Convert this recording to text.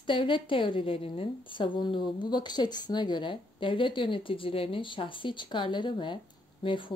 Devlet teorilerinin savunduğu bu bakış açısına göre devlet yöneticilerinin şahsi çıkarları ve